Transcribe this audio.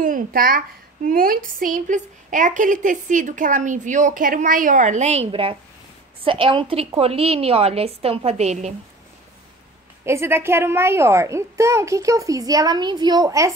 Um, tá? Muito simples. É aquele tecido que ela me enviou, que era o maior, lembra? É um tricoline, olha a estampa dele. Esse daqui era o maior. Então, o que que eu fiz? E ela me enviou